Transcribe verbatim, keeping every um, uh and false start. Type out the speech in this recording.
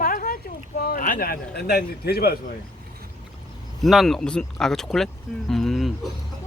말하지 오빠. 아니 아니. 난 이제 돼지바 좋아해. 난 무슨 아 그 초콜릿? 음. 음.